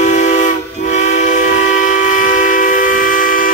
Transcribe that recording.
(no speech)